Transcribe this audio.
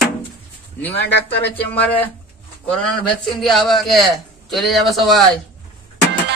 নিমাই ডাক্তারের চেম্বারে করোনার ভ্যাকসিন দেওয়া হবে, চলে যাবে সবাই।